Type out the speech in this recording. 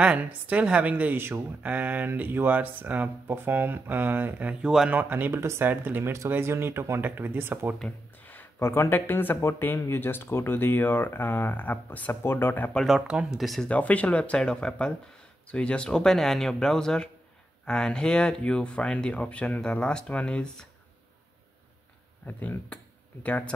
And still having the issue and you are you are not unable to set the limit, so guys, you need to contact with the support team. For contacting support team, you just go to the your support.apple.com. This is the official website of Apple. So you just open in your browser, and here you find the option. The last one is, I think, get